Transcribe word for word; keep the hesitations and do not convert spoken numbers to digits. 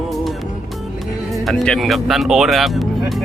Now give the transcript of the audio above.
ท่านเจนกับท่านโอ๊ตนะครับ